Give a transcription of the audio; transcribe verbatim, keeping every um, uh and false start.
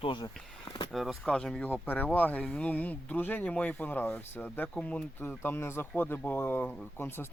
Теж е, розкажемо його переваги. Ну, м, дружині моїй понравився. Декому т- там не заходить, бо консистенція.